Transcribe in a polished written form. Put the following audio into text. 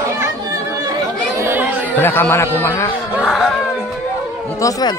Udah ka mana kumaha? Entos we.